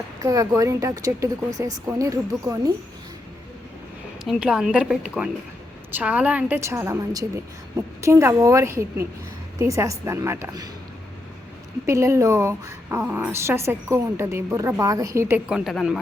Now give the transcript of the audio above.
చక్కగా గోరింటాకు చెట్టుది కోసేసుకొని రుబ్బుకొని ఇంట్లో అందరు పెట్టుకోండి. చాలా అంటే చాలా మంచిది. ముఖ్యంగా ఓవర్ హీట్ని తీసేస్తుంది అనమాట. పిల్లల్లో స్ట్రెస్ ఎక్కువ ఉంటుంది, బుర్ర బాగా హీట్ ఎక్కువ ఉంటుంది అనమాట.